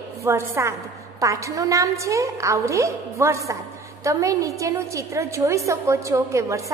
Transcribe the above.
વરસાદ. પાઠનું નામ છે આવરે વરસાદ. તમે નીચેનું ચિત્ર જોઈ શકો છો કે વરસાદ.